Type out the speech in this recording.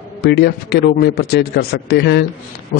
PDF के रूप में परचेज कर सकते हैं।